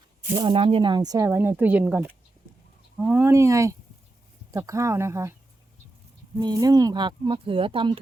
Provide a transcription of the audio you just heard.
เดี๋ยวเอาน้ำยานางแช่ไว้ในตู้เย็นก่อน อ๋อ นี่ไง กับข้าวนะคะ มีนึ่งผักมะเขือตำ